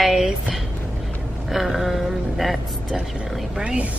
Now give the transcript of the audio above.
Guys, that's definitely bright.